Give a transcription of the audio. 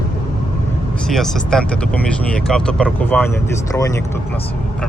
Всі асистенти допоміжні, як автопаркування, Дістронік, тут у нас.